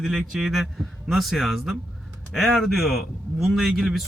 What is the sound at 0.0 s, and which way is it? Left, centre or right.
Speech, centre.